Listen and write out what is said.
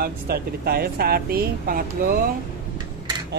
Mag-start ulit tayo sa ating pangatlong.